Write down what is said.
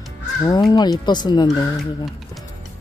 정말 이뻤었는데, 이거.